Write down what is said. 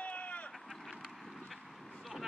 Sådan.